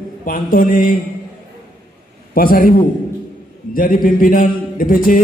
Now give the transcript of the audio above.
Pak Antoni Pasaribu menjadi pimpinan DPC.